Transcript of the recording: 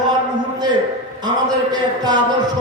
হওয়ার মুহূর্তে আমাদেরকে একটা আদর্শ।